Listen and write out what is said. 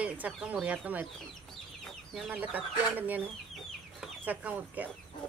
ചക്ക മുറിയാത്ത മരത്ത് ഞാൻ നല്ല കത്തിയാണ്ട് തന്നെയാണ് ചക്ക മുറിക്കാറ്.